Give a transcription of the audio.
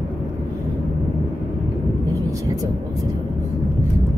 也许你先走往这条路。